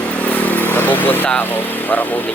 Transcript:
Napupunta ako para kunin.